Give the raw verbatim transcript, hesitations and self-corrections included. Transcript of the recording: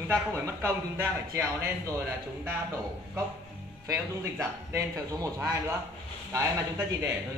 Chúng ta không phải mất công chúng ta phải trèo lên rồi là chúng ta đổ cốc phễu dung dịch giặt lên phễu số một, số hai nữa. Đấy, mà chúng ta chỉ để.